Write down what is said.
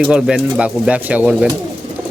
করবেন বা ব্যবসা করবেন।